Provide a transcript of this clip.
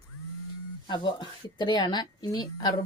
അപ്പോൾ ഇത്രയാണ്. ഇനി.